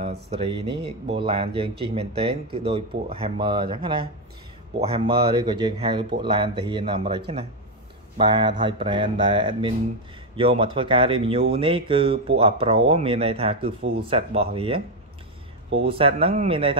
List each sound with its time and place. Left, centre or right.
0.7 s speech: centre
15.8 s speech: right